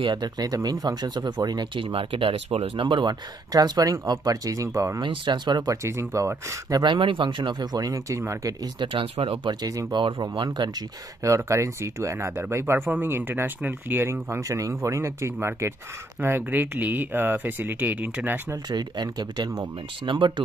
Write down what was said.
याद रखना है, the main functions of a foreign exchange market are as follows. Number one, transferring of purchasing power, means transfer of purchasing power. The primary function of a foreign exchange market is the transfer of purchasing power from one country or currency to another. By performing international clearing functioning, foreign exchange markets greatly facilitate international trade and capital movements. Number two,